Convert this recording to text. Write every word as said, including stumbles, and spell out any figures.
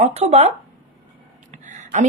অথবা আমি।